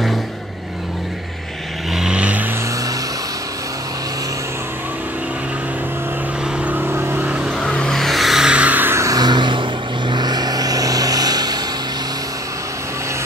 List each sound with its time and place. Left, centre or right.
2.0 s vehicle: centre
6.6 s vehicle: right
7.6 s vehicle: centre
8.5 s vehicle: centre
8.9 s vehicle: right
9.2 s vehicle: right